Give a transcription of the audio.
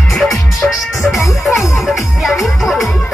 Kanchan Ibrahimpur.